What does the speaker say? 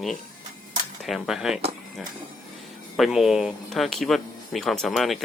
นี้ แถมไปให้นะ ไปโมถ้าคิดว่ามีความสามารถใน